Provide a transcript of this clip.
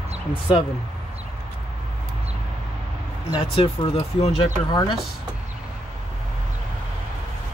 and 7. And that's it for the fuel injector harness.